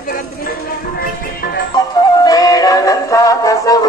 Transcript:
ಬೇಡದಂಥ ಕಸವು.